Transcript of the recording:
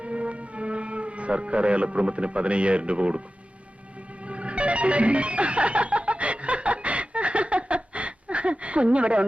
സർക്കാർ അയാളുടെ കുടുംബത്തിന് 15,000 രൂപ കൊടുക്കും. കുഞ്ഞിവിടെ.